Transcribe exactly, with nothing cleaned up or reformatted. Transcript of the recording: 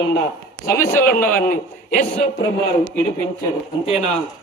ఉన్న సమస్యలు ఉన్నవారిని యేసు ప్రభు వారు విడిపించాడు. అంతేనా?